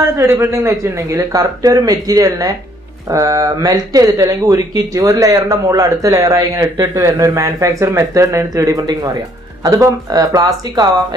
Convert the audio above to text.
3D printing എന്ന് വെച്ചിട്ടുണ്ടെങ്കിൽ correct ഒരു മെറ്റീരിയലിനെ മെൽറ്റ് ചെയ്തിട്ട് അല്ലെങ്കിൽ ഉരുക്കിയിട്ട് ഒരു ലെയറിന്റെ മുകളിൽ അടുത്ത ലെയറായി ഇങ്ങനെ ഇട്ടിട്ട് വരുന്ന ഒരു മാനുഫാക്ചർ മെത്തേഡിനാണ് 3D printing എന്ന് പറയാം. അതിപ്പം പ്ലാസ്റ്റിക് ആവാം.